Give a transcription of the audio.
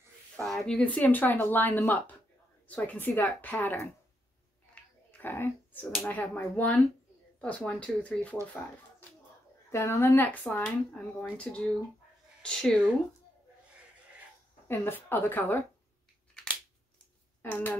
5. You can see I'm trying to line them up so I can see that pattern. Okay, so then I have my 1 plus 1, 2, 3, 4, 5. Then on the next line, I'm going to do 2 in the other color. And then